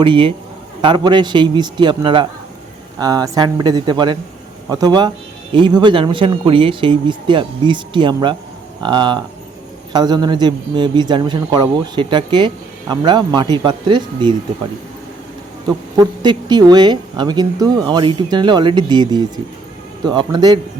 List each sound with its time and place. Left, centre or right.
0.0 s speech: right
15.6 s speech: centre